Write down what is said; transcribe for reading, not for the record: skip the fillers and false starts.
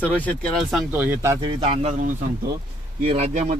सर्व शेतकऱ्याला सांगतो, हे तातडीचा अंदाज म्हणून सांगतो की राज्यामध्ये.